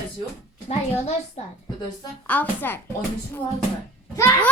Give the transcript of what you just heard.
지우? 나 8살. 8살? 9살. 언니 21살.